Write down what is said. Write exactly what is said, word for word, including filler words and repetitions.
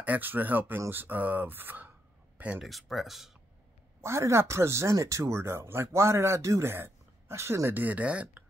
Extra helpings of Panda Express. Why did I present it to her though? Like, why did I do that? I shouldn't have did that.